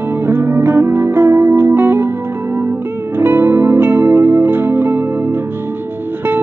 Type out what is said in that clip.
(no speech)